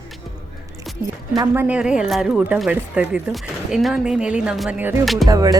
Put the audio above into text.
ನಮ್ಮ ಮನೆಯವರೇ ಎಲ್ಲರೂ ಊಟ ಬಡಿಸ್ತಾ ಇದ್ದಿದ್ದು. ಇನ್ನೊಂದೇನು ಹೇಳಿ, ನಮ್ಮ ಮನೆಯವರೇ ಊಟ.